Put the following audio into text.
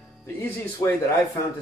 The easiest way that I've found to